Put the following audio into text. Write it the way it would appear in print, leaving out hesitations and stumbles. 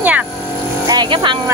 Nha. Đây cái phần.